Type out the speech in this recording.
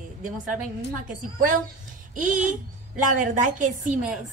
Demostrarme a mí misma que sí puedo. Y la verdad es que sí me